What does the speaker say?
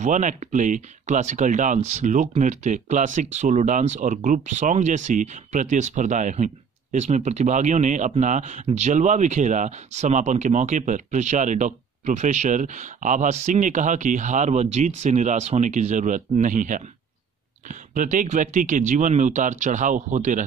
One act play, classical dance, लोक नृत्य, classic solo dance और ग्रुप सॉन्ग जैसी प्रतिस्पर्धाएं हुई। इसमें प्रतिभागियों ने अपना जलवा बिखेरा। समापन के मौके पर प्राचार्य डॉक्टर प्रोफेसर आभा सिंह ने कहा कि हार व जीत से निराश होने की जरूरत नहीं है। प्रत्येक व्यक्ति के जीवन में उतार चढ़ाव होते रहते।